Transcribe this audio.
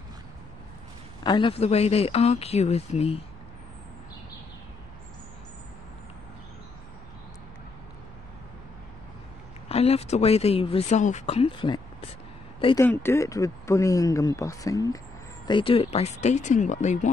I love the way they argue with me. I love the way they resolve conflict. They don't do it with bullying and bossing. They do it by stating what they want.